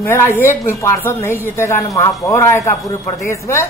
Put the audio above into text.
मेरा एक भी पार्षद नहीं जीतेगा, न महापौर आएगा पूरे प्रदेश में।